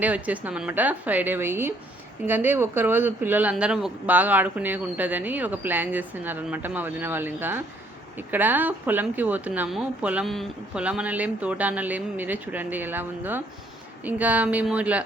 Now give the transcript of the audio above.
వచ్చేసినాం అనమాట. ఫ్రైడే పోయి ఇంకంతే ఒక్కరోజు పిల్లలు అందరం బాగా ఆడుకునే ఉంటుందని ఒక ప్లాన్ చేస్తున్నారనమాట మా వదిన వాళ్ళు. ఇంకా ఇక్కడ పొలంకి పోతున్నాము. పొలం అనలేం, తోట అనలేం, మీరే చూడండి ఎలా ఉందో. ఇంకా మేము ఇట్లా.